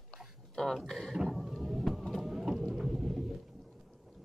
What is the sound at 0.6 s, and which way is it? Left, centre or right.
Speech, centre.